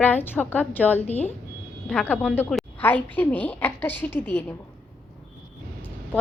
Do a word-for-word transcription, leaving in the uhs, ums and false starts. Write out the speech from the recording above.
প্রায় ছ কাপ জল দিয়ে ঢাকা বন্ধ করে হাই ফ্লেমে একটা সিটি দিয়ে নেব।